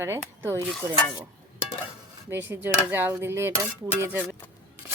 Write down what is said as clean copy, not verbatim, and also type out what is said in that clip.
তৈরি করে নেব। বেশি জোরে জাল দিলে এটা পুড়ে যাবে।